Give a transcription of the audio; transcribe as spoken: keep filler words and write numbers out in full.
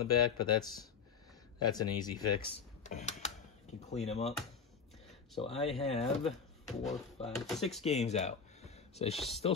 The back, but that's that's an easy fix. You can clean them up. So I have four, five, six games out. So I still